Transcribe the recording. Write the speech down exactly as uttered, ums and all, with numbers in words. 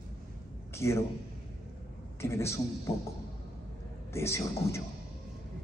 Quiero que me des un poco de ese orgullo.